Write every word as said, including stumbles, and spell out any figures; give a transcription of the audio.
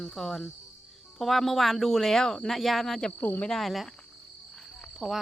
ก่อน เพราะว่าเมื่อวานดูแล้วนะย่าน่าจะปลูกไม่ได้แล้ว เพราะว่า